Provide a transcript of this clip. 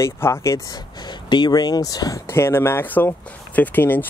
Big pockets, D-rings, tandem axle, 15-inch.